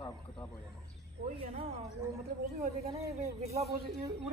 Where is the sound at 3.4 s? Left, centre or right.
Right.